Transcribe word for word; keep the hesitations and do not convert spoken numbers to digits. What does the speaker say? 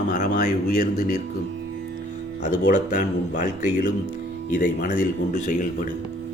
மரமாய் உயர்ந்து நிற்கும். அதுபோலத்தான் உன் வாழ்க்கையிலும் இதை மனதில் கொண்டு செயல்படு.